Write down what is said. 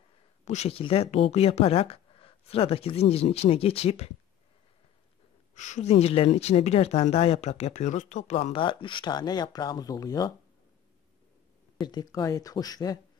Bu şekilde dolgu yaparak sıradaki zincirin içine geçip şu zincirlerin içine birer tane daha yaprak yapıyoruz. Toplamda 3 tane yaprağımız oluyor. Gayet hoş ve